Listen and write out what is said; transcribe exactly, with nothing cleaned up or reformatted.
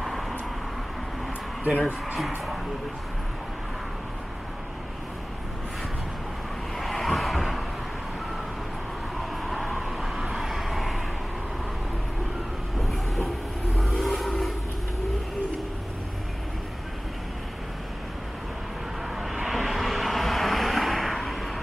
Dinner's cheap.